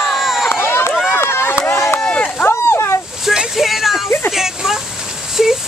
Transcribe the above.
Okay. Trish hit on stigma. She